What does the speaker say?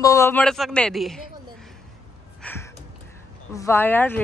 वो मोड़ सक दे दिए। वाया।